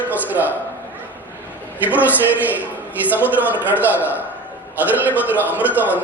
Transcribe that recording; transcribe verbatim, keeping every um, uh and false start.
ಗೋಸ್ಕರ ಇಬ್ಬರು ಸೇರಿ ಈ ಸಮುದ್ರವನ್ನು ಕಡಿದಾಗ ಅದರಲ್ಲಿ ಬಂದಿರೋ ಅಮೃತವನ್ನು.